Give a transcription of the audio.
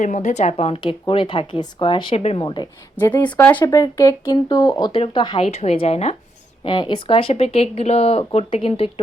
মধ্যে 4 pound cake করে থাকি স্কোয়ার শেপের মধ্যে। যেহেতু স্কোয়ার শেপের কেক কিন্তু অতিরিক্ত হাইট হয়ে যায় না, স্কোয়ার শেপের কেকগুলো করতে কিন্তু একটু।